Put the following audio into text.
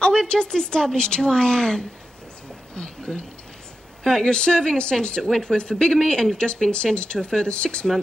Oh, we've just established who I am. Oh, good. All right, you're serving a sentence at Wentworth for bigamy, and you've just been sentenced to a further 6 months.